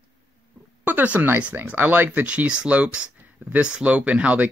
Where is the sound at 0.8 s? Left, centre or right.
Right.